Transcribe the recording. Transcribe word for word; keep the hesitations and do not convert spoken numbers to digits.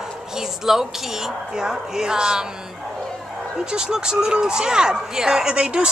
He's low key. Yeah, he is. Um, He just looks a little sad. Yeah. They, they do.